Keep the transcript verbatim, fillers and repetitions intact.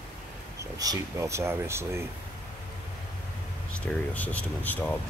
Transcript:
So seat belts, obviously. Stereo system installed.